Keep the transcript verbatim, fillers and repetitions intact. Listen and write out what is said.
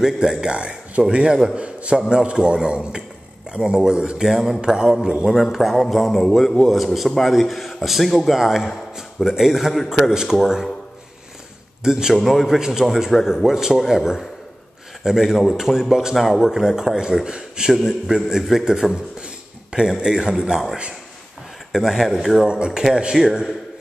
Evict that guy. So he had a, something else going on. I don't know whether it's gambling problems or women problems. I don't know what it was, but somebody, a single guy with an eight hundred credit score, didn't show no evictions on his record whatsoever, and making over twenty bucks an hour working at Chrysler, shouldn't have been evicted from paying eight hundred dollars. And I had a girl, a cashier,